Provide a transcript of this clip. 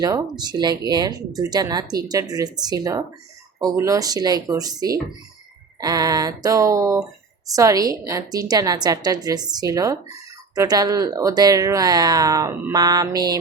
সেলাইয়ের, দুইটা না তিনটা ড্রেস ছিল, ওগুলো সেলাই করছি। তো সরি, তিনটা না চারটা ড্রেস ছিল টোটাল। ওদের মা মেয়ে।